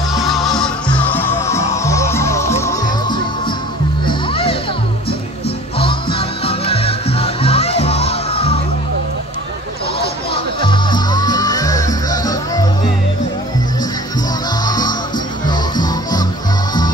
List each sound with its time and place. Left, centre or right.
0.1 s music: centre
5.8 s music: centre
10.3 s music: centre
14.6 s music: centre